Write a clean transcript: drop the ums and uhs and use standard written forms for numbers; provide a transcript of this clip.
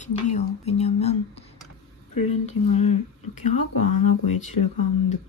해요. 왜냐면 블렌딩을 이렇게 하고 안 하고의 질감 느낌.